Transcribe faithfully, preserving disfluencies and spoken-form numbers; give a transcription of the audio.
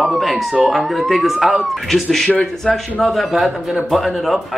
Rob a bank. So I'm gonna take this out, just the shirt. It's actually not that bad. I'm gonna button it up.